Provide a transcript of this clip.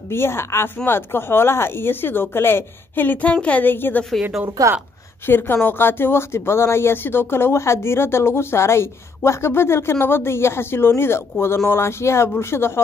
Biyaha, caafimaadka xoolaha iyo sidoo kale helitaanka adeegyada fayadhowrka. Shirkan oo qaatay wakhti badan ayaa sidoo kale waxaa diiradda lagu saaray wax ka beddelka nabadda iyo xasiloonida ku wada noolaanshiyaha bulshada.